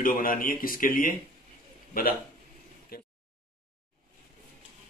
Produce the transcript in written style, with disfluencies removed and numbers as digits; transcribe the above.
Video बनानी है किसके लिए बता।